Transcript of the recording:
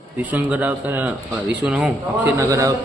વિશુન ઘરે આવતા, વિશુને હું અક્ષયના ઘરે આવતા.